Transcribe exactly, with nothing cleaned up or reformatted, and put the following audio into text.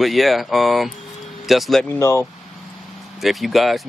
But yeah, um, just let me know if you guys